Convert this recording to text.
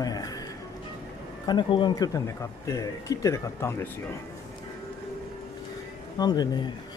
金子眼拠点で買って、切手で買ったんですよ。なんでね、